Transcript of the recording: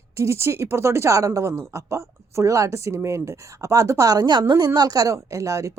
തിരിച്ച് ഇപ്പുറത്തോട്ട് ചാടേണ്ട വന്നു. അപ്പോൾ ഫുള്ളായിട്ട് സിനിമയുണ്ട്. അപ്പോൾ അത് പറഞ്ഞ് അന്ന് നിന്ന ആൾക്കാരോ എല്ലാവരും.